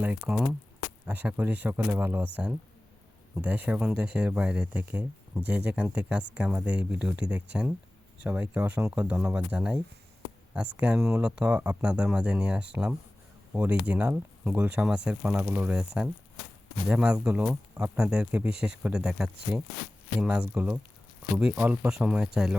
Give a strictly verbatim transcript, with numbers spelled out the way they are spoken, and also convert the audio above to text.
আলাইকুম। আশা করি সকলে ভালো আছেন। দেশ এবং দেশের বাইরে থেকে যে যেখান থেকে আজকে আমাদের এই ভিডিওটি দেখছেন সবাইকে অসংখ্য ধন্যবাদ জানাই। আজকে আমি মূলত আপনাদের মাঝে নিয়ে আসলাম অরিজিনাল গুলশা মাছের পোনাগুলো রয়েছেন। যে মাছগুলো আপনাদেরকে বিশেষ করে দেখাচ্ছি, এই মাছগুলো খুবই অল্প সময়ে চাইলে।